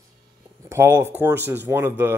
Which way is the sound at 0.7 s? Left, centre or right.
Centre.